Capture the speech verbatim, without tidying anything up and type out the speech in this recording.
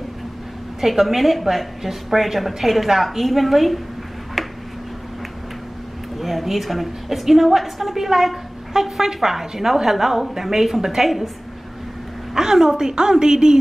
Take a minute, but just spread your potatoes out evenly. Yeah, these gonna, it's, you know what? It's gonna be like, like French fries, you know? Hello, they're made from potatoes. I don't know if they, I don't think these